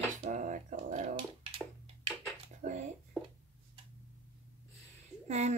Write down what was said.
Just for like a little put. Then